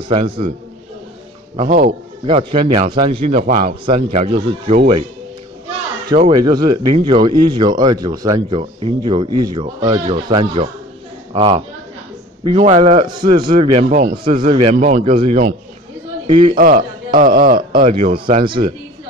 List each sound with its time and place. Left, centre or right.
0.1 s a man's voice: right
1.7 s a man's voice: right
2.2 s a man's voice: right
6.0 s a man's voice: right
16.5 s a man's voice: right
17.9 s a man's voice: right